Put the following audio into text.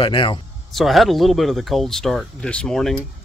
Right now. So I had a little bit of the cold start this morning.